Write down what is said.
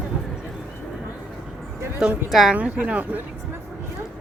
ตรงกลางนะพี่น้อง